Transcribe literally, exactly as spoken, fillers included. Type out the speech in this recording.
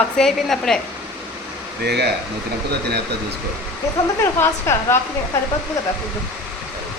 Roxy అయిపోయింది అప్పుడే. బేగా నువ్వు తినకపోతే తినేస్తా, చూసుకో. నేను తొందరగా ఫాస్ట్గా రాక్సీ సరిపోతుంది కదా ఫుడ్.